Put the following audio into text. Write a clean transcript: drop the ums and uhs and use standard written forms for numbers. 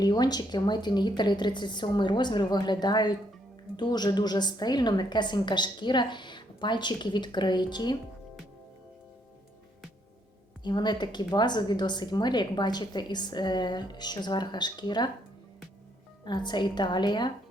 Медальйончики Made in Italy, 37 розмір, виглядають дуже-дуже стильно, м'якесенька шкіра, пальчики відкриті. І вони такі базові, досить милі, як бачите, що зверху шкіра. Це Італія.